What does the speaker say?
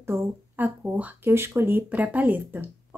A cor que eu escolhi para a paleta.